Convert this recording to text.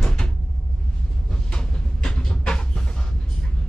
(no speech)